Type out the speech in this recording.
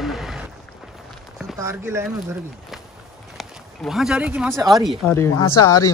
तो तार की लाइन उधर गई। वहाँ जा रही है कि वहाँ से आ रही है? आ रही है। वहाँ से आ रही है।